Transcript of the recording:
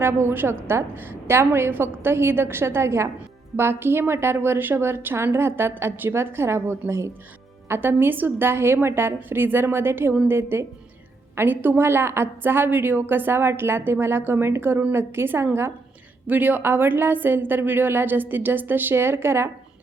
होऊ शकतात, त्यामुळे फक्त ही दक्षता घ्या. बाकी हे मटार वर्षभर छान राहतात, अजिबात खराब होत नाहीत. आता मी सुद्धा हे मटार फ्रीजरमध्ये ठेवून देते. आणि तुम्हाला आजचा हा व्हिडिओ कसा वाटला ते मला कमेंट करून नक्की सांगा. व्हिडिओ आवडला असेल तर व्हिडिओला जास्तीत जास्त शेअर करा.